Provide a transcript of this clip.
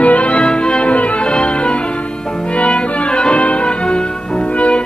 (no speech)